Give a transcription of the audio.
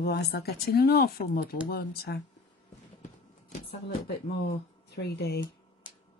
Otherwise I'll get in an awful muddle, won't I? Let's have a little bit more 3D.